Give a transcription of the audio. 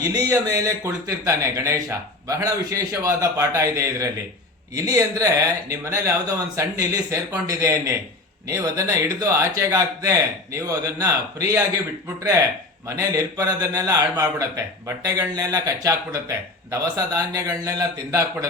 ಇಲಿಯ ಮೇಲೆ ಕುಳಿತಿರ್ತಾನೆ ಗಣೇಶ. ಬಹಳ ವಿಶೇಷವಾದ ಪಾಠ ಇದೆ ಇದರಲ್ಲಿ. ಇಲಿ ಅಂದ್ರೆ ನಿಮ್ಮ ಮನೇಲಿ ಯಾವುದೋ ಒಂದು ಸಣ್ಣ ಇಲಿ ಸೇರ್ಕೊಂಡಿದೆ ಅನ್ನಿ, ನೀವು ಅದನ್ನ ಹಿಡಿದು ಆಚೆಗೆ ಹಾಕ್ದೆ ನೀವು ಅದನ್ನ ಫ್ರೀಯಾಗಿ ಬಿಟ್ಬಿಟ್ರೆ ಮನೇಲಿ ಇರ್ಪರೋದನ್ನೆಲ್ಲ ಹಾಳು ಮಾಡ್ಬಿಡತ್ತೆ, ಬಟ್ಟೆಗಳನ್ನೆಲ್ಲ ಕಚ್ಚಾಕ್ಬಿಡತ್ತೆ, ದವಸ ಧಾನ್ಯಗಳನ್ನೆಲ್ಲ ತಿಂದಾಕ್ಬಿಡತ್ತೆ.